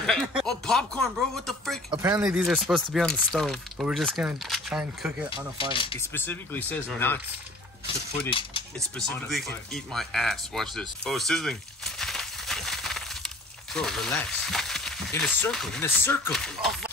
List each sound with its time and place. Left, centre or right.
0.0 s speech: centre
1.9 s speech: centre
5.6 s speech: centre
8.3 s speech: centre
8.7 s speech: centre